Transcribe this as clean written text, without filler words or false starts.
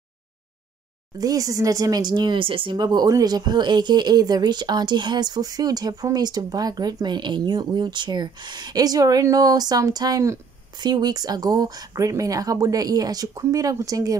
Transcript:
This is Entertainment News. Zimbabwe Olinda Chapel, aka the Rich Auntie, has fulfilled her promise to buy Greatman a new wheelchair. As you already know, sometime few weeks ago, Greatman akabuda iye achikumbira kutengerwa.